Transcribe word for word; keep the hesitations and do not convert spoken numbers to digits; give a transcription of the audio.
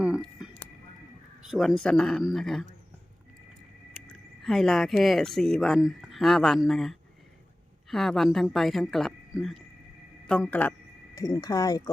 สวนสนามนะคะ ให้ลาแค่สี่วันห้าวันนะคะ ห้าวันทั้งไปทั้งกลับนะ ต้องกลับถึงค่าย